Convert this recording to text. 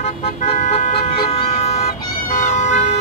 (no speech)